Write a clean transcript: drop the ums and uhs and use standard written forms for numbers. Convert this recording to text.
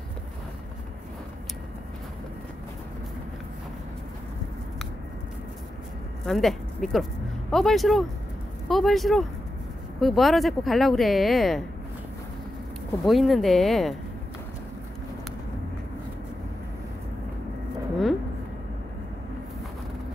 안 돼. 미끄러. 발 싫어. 발 싫어. 거기 뭐하러 자꾸 갈라 그래. 거기 뭐 있는데. 응?